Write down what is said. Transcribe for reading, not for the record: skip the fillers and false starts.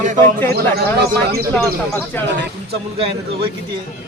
पंचायतला ठराव मागितला होता मागच्या वेळेस. तुमचा मुलगा आहे ना, तर वय किती आहे?